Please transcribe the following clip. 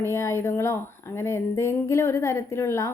ആയുധങ്ങളോ അങ്ങനെ എന്തെങ്കിലും ഒരു തരത്തിലുള്ള.